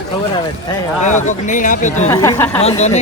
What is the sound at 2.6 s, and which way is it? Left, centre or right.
Speech, left.